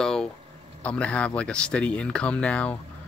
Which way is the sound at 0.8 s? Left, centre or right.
Centre.